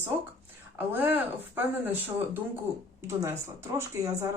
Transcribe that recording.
Але впевнена, що думку донесла. Трошки я зараз.